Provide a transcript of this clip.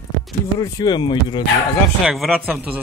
I wróciłem, moi drodzy. A zawsze jak wracam, to